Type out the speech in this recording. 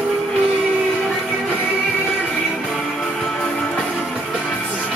Miliki dirimu.